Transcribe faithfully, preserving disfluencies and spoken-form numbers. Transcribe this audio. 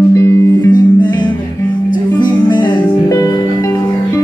Do you remember? Do you remember?